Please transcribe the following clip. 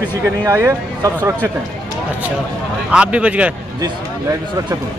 किसी के नहीं आई है, सब सुरक्षित हैं। अच्छा, आप भी बच गए? जी, मैं भी सुरक्षित हूँ।